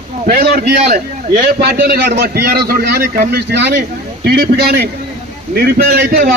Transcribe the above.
పేదోడికి ఇవ్వాలి. ఏ పార్టీ అయినా కాదు, టీఆర్ఎస్ వాడు కానీ, కమ్యూనిస్ట్ కానీ, టీడీపీ కానీ, నిరుపేద అయితే.